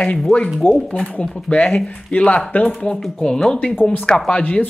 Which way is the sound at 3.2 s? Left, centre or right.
Centre.